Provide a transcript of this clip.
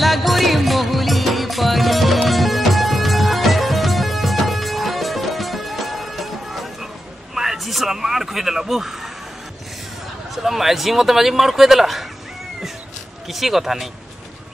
ଗୁରି ମହୁଲି ପାନି। ମାଝି ଶଳା ମାଡ଼ ଖୁଆଇଦେଲା ବୋ। ଶଳା ମାଝି ମତେ ମାଝି ମାଡ଼ ଖୁଆଇଦେଲା। କିଛି କଥା ନାଇଁ।